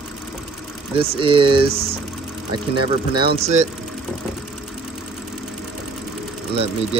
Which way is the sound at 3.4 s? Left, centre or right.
Right.